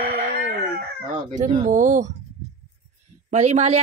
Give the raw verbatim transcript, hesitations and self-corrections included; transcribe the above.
Ah, ganyan. Dun mo. Mali-mali.